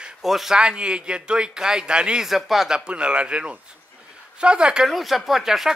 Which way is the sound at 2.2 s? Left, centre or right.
Centre.